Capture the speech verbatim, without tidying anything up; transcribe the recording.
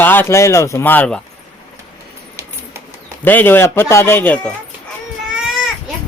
હાથ લઈ લઉં છું મારવા. દઈ દે, ઓલા પત્તા દઈ દે તો. એક.